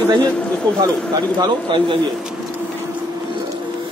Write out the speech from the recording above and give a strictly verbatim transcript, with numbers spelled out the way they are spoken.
सही है, इसको उठा लो, गाड़ी उठा लो, सही सही है।